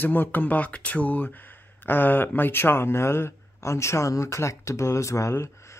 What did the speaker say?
And welcome back to my channel and Channel Collectable as well.